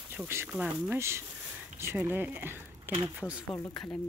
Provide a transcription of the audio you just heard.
Çok şıklarmış. Şöyle gene fosforlu kalem.